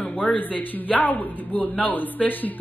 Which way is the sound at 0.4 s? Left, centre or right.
Left.